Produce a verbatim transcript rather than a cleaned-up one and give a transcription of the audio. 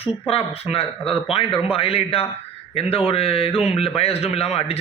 சூப்பராக சொன்னார். அதாவது பாயிண்ட் ரொம்ப ஹைலைட்டாக, எந்த ஒரு இதுவும் இல்லை, பயஸ்டும் இல்லாமல் அடிச்சு.